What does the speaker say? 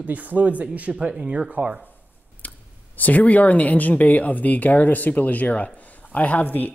The fluids that you should put in your car. So here we are in the engine bay of the Gallardo Superleggera. I have the